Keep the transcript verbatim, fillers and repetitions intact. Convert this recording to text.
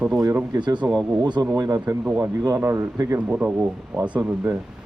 저도 여러분께 죄송하고 오선 의원이나 된 동안 이거 하나를 해결 못하고 왔었는데.